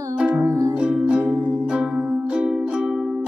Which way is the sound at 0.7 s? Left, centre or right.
Centre.